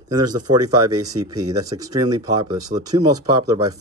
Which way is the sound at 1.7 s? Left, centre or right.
Centre.